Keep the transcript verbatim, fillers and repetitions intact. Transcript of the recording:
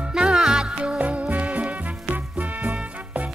หน้าจูบ